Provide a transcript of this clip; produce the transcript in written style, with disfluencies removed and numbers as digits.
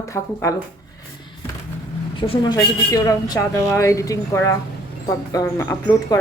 থাকুক আলো। শ্বশুরমশাইকে দ্বিতীয় রাউন্ড চা দেওয়া, এডিটিং করা, আপলোড করা।